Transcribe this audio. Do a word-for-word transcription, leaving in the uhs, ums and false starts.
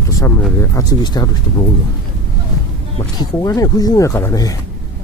寒いので厚着してはる人も多いわ。まあ、気候がね、不順やからね。